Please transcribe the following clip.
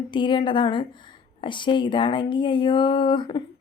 തീരേണ്ടതാണ്. പക്ഷേ ഇതാണെങ്കിൽ അയ്യോ.